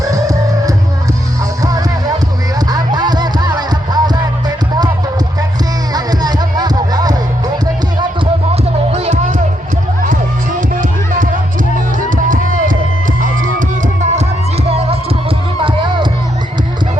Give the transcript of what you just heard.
เอาท่าแรกครับสุริยะ ท่าแรกท่าอะไรครับ ท่าแรกเป็นท่าโบกแท็กซี่ ทำยังไงครับท่าโบกแท็กซี่ โบกแท็กซี่ครับทุกคนพร้อมจะโบกหรือยัง เอาชูมือขึ้นมาครับชูมือขึ้นมา เอาชูมือขึ้นมาครับสีแดงครับชูมือขึ้นมาแล้ว